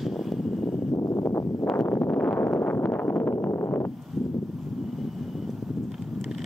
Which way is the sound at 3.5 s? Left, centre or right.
Left.